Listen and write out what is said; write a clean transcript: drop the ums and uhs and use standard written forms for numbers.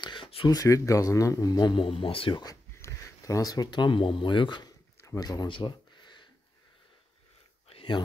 Suv, svet, gazidan umuman muammosi yo'q. Transportdan muammo yo'q. Hurmatli obunachilar.